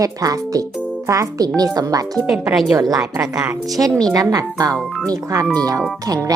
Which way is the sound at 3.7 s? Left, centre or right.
Right.